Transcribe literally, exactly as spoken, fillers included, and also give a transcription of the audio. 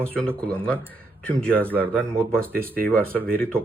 Otomasyonda kullanılan tüm cihazlardan Modbus desteği varsa veri.